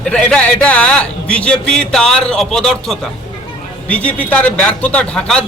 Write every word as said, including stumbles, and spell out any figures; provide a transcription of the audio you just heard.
এটা এটা এটা বিজেপি তার অপদার্থতা, বিজেপি তার ব্যর্থতা ঢাকার।